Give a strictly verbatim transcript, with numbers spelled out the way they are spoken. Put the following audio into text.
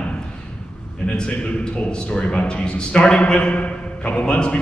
And then Saint Luke told the story about Jesus, starting with a couple months before.